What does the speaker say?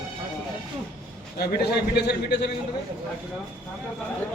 Video sir, video sir, video sir.